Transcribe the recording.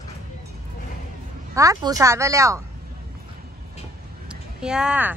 ฮะ ปูสาดไว้แล้ว เฮีย